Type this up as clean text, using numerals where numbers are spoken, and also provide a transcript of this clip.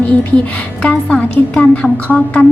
NEP การสาธิตการทำคอกกั้น